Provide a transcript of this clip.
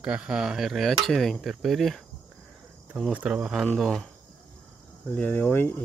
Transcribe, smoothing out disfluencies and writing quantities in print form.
Caja RH de intemperie. Estamos trabajando el día de hoy.